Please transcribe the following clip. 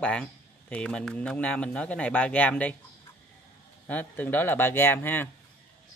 Bạn. Thì mình nôm na mình nói cái này 3 gram đi. Đó, tương đối là 3 gram ha.